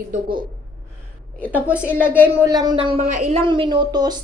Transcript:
Dugo. Tapos ilagay mo lang ng mga ilang minutos.